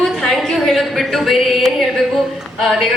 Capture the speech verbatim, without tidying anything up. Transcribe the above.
Thank you ಹೇಳೋದು ಬಿಟ್ಟು ಬೇರೆ ಏನ್ ಹೇಳ್ಬೇಕು? ದೇವರ.